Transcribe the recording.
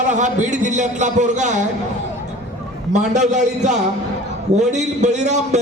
हा बीड जिल्ह्यातला पोरगा आहे, मांडवजाळीचा. वडील बळीराम.